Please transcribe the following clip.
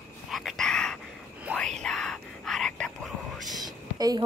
একটা মহিলা আর একটা পুরুষ। এই।